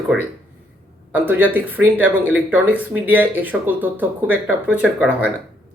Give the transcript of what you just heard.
করে। আন্তর্জাতিক প্রিন্ট এবং ইলেকট্রনিক্স মিডিয়ায় এ সকল তথ্য খুব একটা প্রচার করা হয় না।